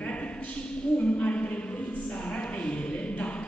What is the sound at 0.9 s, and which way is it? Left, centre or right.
Speech, left.